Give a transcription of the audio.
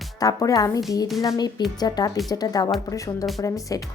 তারপরে আমি দিয়ে দিলাম এই পিৎজাটা। পিৎজাটা দেওয়ার পরে সুন্দর করে আমি সেট।